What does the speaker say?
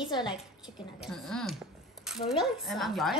These are like chicken nuggets. Ừ. But really soft. Em ăn giỏi.